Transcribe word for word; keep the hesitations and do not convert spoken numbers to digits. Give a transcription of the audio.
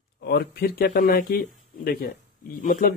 और फिर क्या करना है कि देखिए मतलब।